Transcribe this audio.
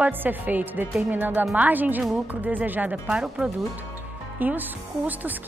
Pode ser feito determinando a margem de lucro desejada para o produto e os custos que